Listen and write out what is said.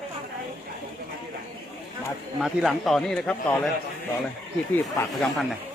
มาทีหลังต่อนี่เลยครับต่อเลยต่อเลยพี่ฝากประชาสัมพันธ์หน่อย